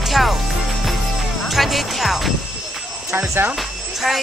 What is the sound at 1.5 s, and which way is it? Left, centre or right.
Music, centre.